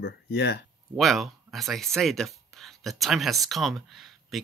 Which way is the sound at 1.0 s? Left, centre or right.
Centre.